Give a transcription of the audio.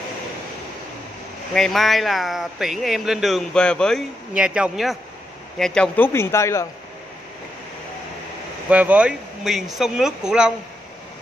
Ngày mai là tiễn em lên đường về với nhà chồng nhá. Nhà chồng tuốt miền Tây lần. Về với miền sông nước Cửu Long.